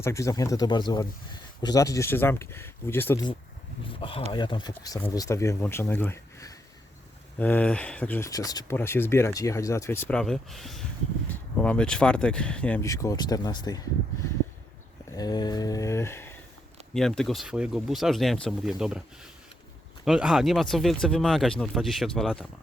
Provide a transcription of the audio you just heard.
Tak drzwi zamknięte to bardzo ładnie. Muszę zobaczyć jeszcze zamki. 22. Aha, ja tam Focusa zostawiłem włączonego. Także czas, pora się zbierać i jechać załatwiać sprawy. Bo mamy czwartek, nie wiem, gdzieś koło 14. Miałem tego swojego busa, już nie wiem, co mówiłem, dobra. No, aha, nie ma co wielce wymagać, no 22 lata ma.